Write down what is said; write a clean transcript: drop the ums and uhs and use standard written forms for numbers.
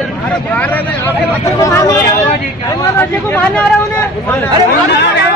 बच्चे को मारने आ रहा हूँ। अरे।